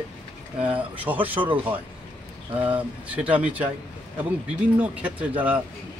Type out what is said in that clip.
সহজ সরল হয় সেটা আমি চাই। এবং বিভিন্ন ক্ষেত্রে যারা